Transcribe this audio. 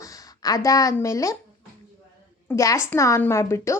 ಅದಾದಮೇಲೆ ಗ್ಯಾಸ್ನ ಆನ್ ಮಾಡಿಬಿಟ್ಟು.